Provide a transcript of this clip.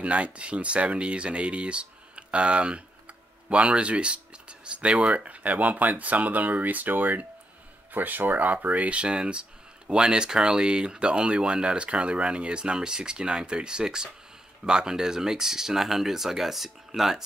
1970s and 80s. One was they were at one point, some of them were restored for short operations. One is currently, the only one that is currently running is number 6936. Bachmann doesn't make 6900, so I got not.